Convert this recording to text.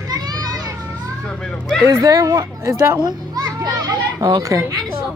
Is there one? Is that one? Oh, okay.